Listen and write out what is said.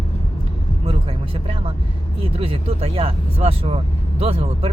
Ми рухаємося прямо. І, друзі, тут я, з вашого дозволу,